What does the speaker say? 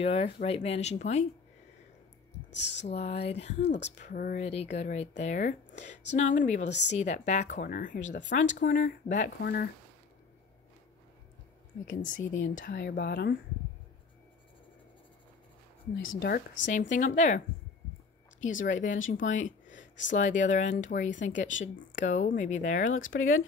Your right vanishing point. Slide. That looks pretty good right there. So now I'm going to be able to see that back corner. Here's the front corner, back corner. We can see the entire bottom. Nice and dark. Same thing up there. Use the right vanishing point. Slide the other end where you think it should go. Maybe there looks pretty good.